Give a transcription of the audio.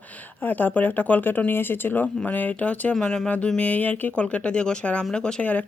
আর তারপরে একটা কলগেটও নিয়ে এসেছিলো, মানে এটা হচ্ছে মানে আমরা দুই মেয়েই আর কি কলগেটটা দিয়ে গোসাই, আর আমরা গোসাই আর।